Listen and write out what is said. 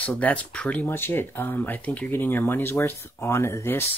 So that's pretty much it. I think you're getting your money's worth on this.